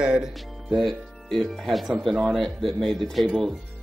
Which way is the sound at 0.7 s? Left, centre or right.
Centre.